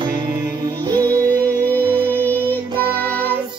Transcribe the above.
Be.